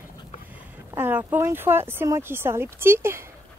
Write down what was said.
Alors pour une fois, c'est moi qui sors les petits.